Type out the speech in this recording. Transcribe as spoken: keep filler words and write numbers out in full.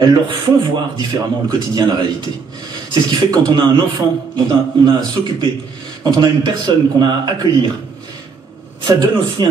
Elles leur font voir différemment le quotidien, la réalité. C'est ce qui fait que quand on a un enfant dont on a à s'occuper, quand on a une personne qu'on a à accueillir, ça donne aussi un